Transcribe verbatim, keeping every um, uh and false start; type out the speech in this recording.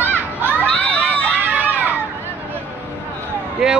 耶。